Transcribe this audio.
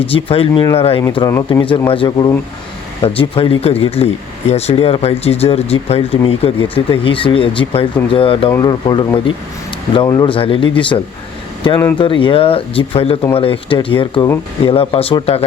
जी file मिळणार आहे मित्रांनो. तुम्ही जर माझ्याकडून जी फाईल विकत घेतली, या CDR फाईलची जर जी फाईल तुम्ही विकत घेतली, तर ही जी फाईल तुमच्या डाउनलोड फोल्डरमध्ये डाउनलोड झालेली दिसेल. त्यानंतर या जीप फाईलला तुम्हाला एक्सट्रॅक्ट here करून याला पासवर्ड टाकायचा.